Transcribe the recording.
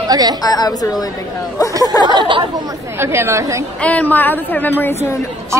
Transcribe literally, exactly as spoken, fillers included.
Okay. I, I was a really big hoe. I have one more thing. Okay, another thing. And my other favorite memory is when